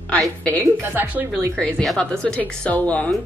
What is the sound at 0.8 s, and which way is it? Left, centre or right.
Speech, right.